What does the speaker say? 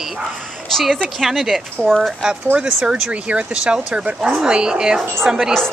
She is a candidate for the surgery here at the shelter, but only if somebody